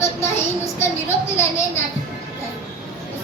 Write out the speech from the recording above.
नाही, नुसतं निरोप दिल्याने नाटक नाही.